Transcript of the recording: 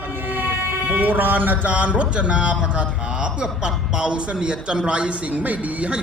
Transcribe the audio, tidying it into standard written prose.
โบราณอาจารย์รจนาพระคาถาเพื่อปัดเป่าเสนียดจัญไรสิ่งไม่ดีให้